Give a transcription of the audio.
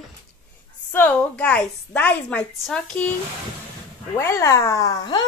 So guys, that is my turkey. Voila!